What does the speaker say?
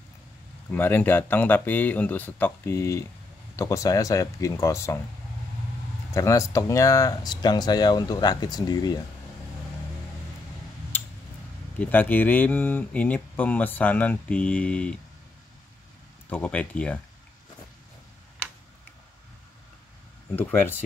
Kemarin datang, tapi untuk stok di toko saya bikin kosong karena stoknya sedang saya untuk rakit sendiri ya. Kita kirim ini pemesanan di Tokopedia. Untuk versi